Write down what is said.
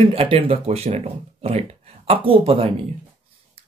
Didn't attend the question at all, right? आपको वो पता ही नहीं है।